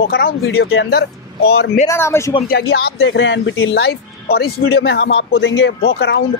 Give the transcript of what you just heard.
Walk around video के अंदर। और मेरा नाम है शुभम त्यागी, आप देख रहे हैं NBT live और इस वीडियो में हम आपको देंगे वॉक अराउंड।